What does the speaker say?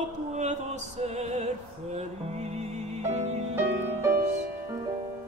Puedo ser feliz.